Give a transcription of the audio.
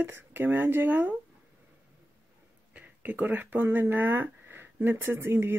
Que me han llegado, que corresponden a netsets individuales.